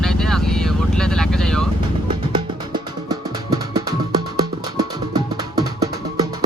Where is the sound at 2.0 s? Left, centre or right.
Centre.